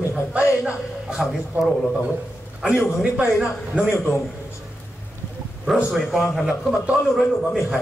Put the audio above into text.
Hei mpeyna akhang ni pharolou taw e. Aniu khang ni mpeyna nangniw tuang ravsuai paan khat la kumna taanv nu rui nu bammei hei.